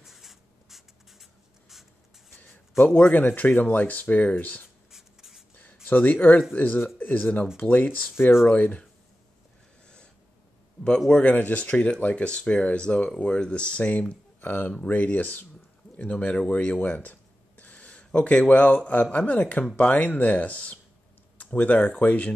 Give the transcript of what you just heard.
But we're going to treat them like spheres. So the Earth is an oblate spheroid, but we're going to just treat it like a sphere, as though it were the same radius no matter where you went. Okay, well, I'm going to combine this with our equation.